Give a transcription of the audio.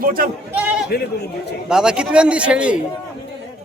दादा, किती वेंदी शेळी?